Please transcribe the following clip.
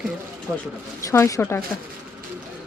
600 টাকা। 600 টাকা।